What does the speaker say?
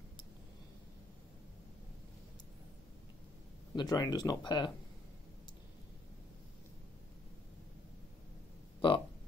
The drone does not pair. But